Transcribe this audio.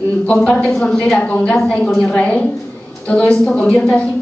Comparte frontera con Gaza y con Israel. Todo esto convierte a Egipto.